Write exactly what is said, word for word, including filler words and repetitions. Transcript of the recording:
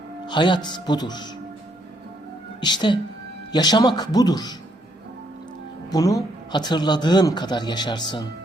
Hayat budur. İşte yaşamak budur. Bunu hatırladığın kadar yaşarsın.